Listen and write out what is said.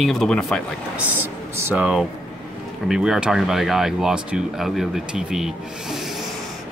Able to win a fight like this. So, I mean, we are talking about a guy who lost to Ilir Latifi.